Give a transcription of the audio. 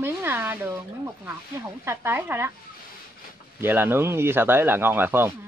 Miếng đường, miếng bột ngọt với hũ sa tế thôi đó. Vậy là nướng với sa tế là ngon rồi phải không?